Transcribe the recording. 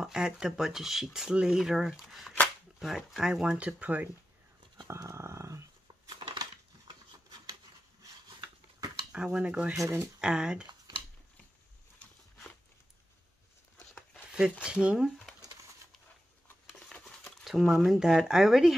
I'll add the budget sheets later, but I want to put, I want to go ahead and add 15 to mom and dad. I already